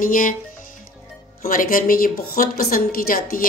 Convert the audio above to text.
है। हमारे घर में ये बहुत पसंद की जाती है।